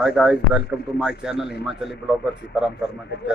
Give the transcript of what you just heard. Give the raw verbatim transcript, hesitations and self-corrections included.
Hi guys, welcome to my channel Himachali blogger Sitaram Sharma के।